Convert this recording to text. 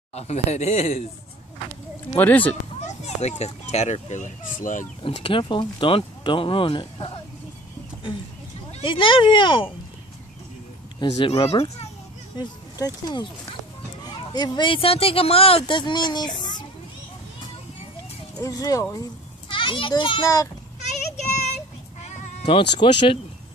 That is. What is it? It's like a caterpillar slug. And careful, don't ruin it. It's not real. Is it rubber? That thing is. If it's something come out, doesn't mean it's real. It's not. Don't squish it.